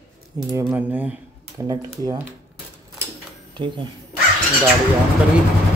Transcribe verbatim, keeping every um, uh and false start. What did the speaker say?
ये मैंने कनेक्ट किया, ठीक है, गाड़ी ऑन करी।